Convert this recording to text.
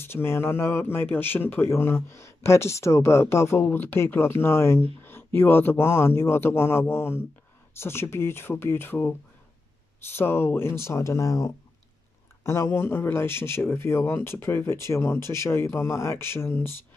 To me, and I know maybe I shouldn't put you on a pedestal, but above all the people I've known, you are the one. You are the one I want. Such a beautiful, beautiful soul inside and out. And I want a relationship with you. I want to prove it to you. I want to show you by my actions.